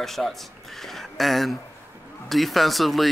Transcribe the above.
Our shots. And defensively,